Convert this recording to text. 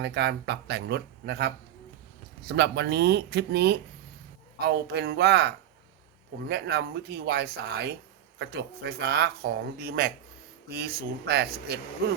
ในการปรับแต่งรถนะครับ สำหรับวันนี้คลิปนี้ เอาเป็นว่า ผมแนะนำวิธีวายสายกระจกไฟฟ้าของ D-Max P0811 รุ่น